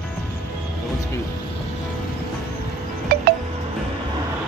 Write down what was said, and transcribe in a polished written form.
Double speed.